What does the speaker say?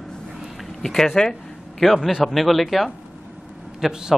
ये कैसे? क्यों अपने सपने को लेके आओ। जब।